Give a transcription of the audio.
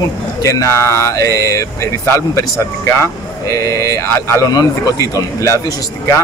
Και να περιθάλπουν περιστατικά αλλωνών ειδικοτήτων. Δηλαδή ουσιαστικά